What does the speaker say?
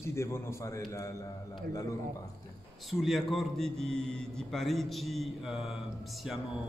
Devono fare la loro parte. Sugli accordi di Parigi siamo.